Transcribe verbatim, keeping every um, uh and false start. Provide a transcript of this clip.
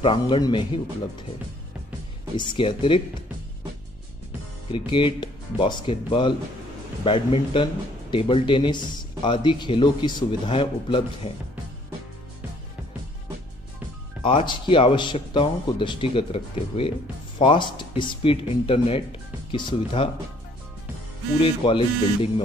प्रांगण में ही उपलब्ध है। इसके अतिरिक्त cricket, basketball, badminton, table tennis आदि खेलों की सुविधाएं उपलब्ध हैं। आज की आवश्यकताओं को दृष्टिगत रखते हुए fast speed internet की सुविधा पूरे कॉलेज बिल्डिंग में।